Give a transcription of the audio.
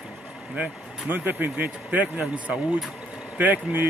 né? Não independente, técnico em saúde, técnico.